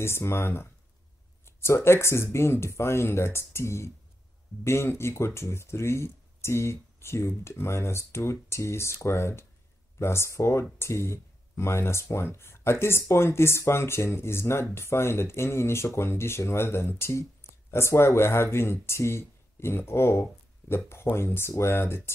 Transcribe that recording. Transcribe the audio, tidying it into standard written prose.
This manner. So x is being defined at t being equal to 3t cubed minus 2t squared plus 4t minus 1. At this point, this function is not defined at any initial condition rather than t. That's why we're having t in all the points where the t.